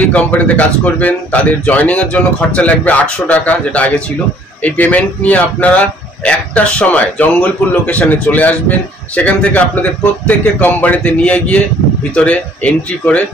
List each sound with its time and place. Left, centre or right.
0.0 s speech: centre